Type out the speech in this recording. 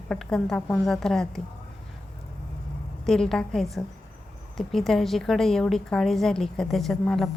पटकन तापून जात राहते. तेल टाकायचं. ते पितळाची कढई एवढी काळी झाली का त्याच्यात मला.